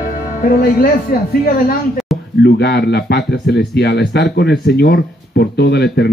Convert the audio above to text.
Pero la iglesia sigue adelante. Lugar, la patria celestial, a estar con el Señor por toda la eternidad.